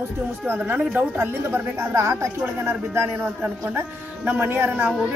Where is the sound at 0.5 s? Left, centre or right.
Right.